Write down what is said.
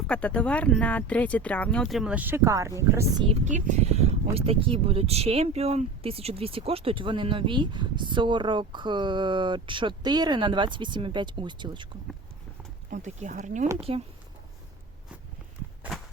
Та товар на 3 травня отримала шикарні кросівки. Ось такі будуть Чемпіон. 1200 коштують, вони нові, 44 на 28,5 устілочку. Ось такі гарнюнькі.